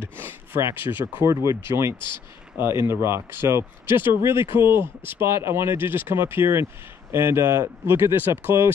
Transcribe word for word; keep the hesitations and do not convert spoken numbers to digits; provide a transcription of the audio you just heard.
Fractures or cordwood joints uh, in the rock. So just a really cool spot. I wanted to just come up here and, and uh, look at this up close.